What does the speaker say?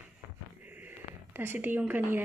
Tapos ito yung kanina.